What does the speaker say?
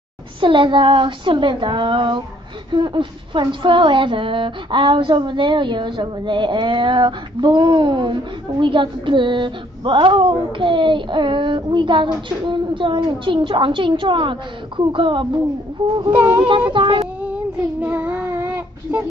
Slither, slither. Friends forever. I was over there, yours over there. Boom. We got the blue. Okay, we got the ching, ching, chong, ching, chong. Kuka, boo. Woo-hoo. We got the diamond. Tonight.